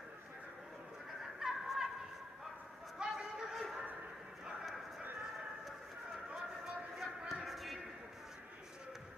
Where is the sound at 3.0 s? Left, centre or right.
Centre.